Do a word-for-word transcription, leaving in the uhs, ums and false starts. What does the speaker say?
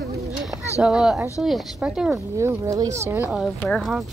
So, uh, actually expect a review really soon of Werehog.